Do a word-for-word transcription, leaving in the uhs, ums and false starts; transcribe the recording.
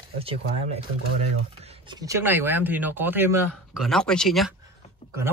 Chìa khóa em lại không có ở đây rồi. Chiếc này của em thì nó có thêm cửa nóc anh chị nhá. Cửa nóc.